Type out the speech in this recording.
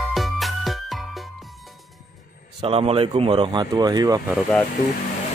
Assalamualaikum warahmatullahi wabarakatuh.